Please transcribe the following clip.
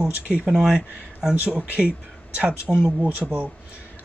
To keep an eye and sort of keep tabs on the water bowl.